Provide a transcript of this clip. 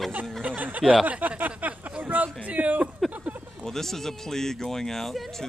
Is it really? Yeah. We're broke too. Well, this is a plea going out to